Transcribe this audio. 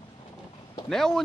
Naye.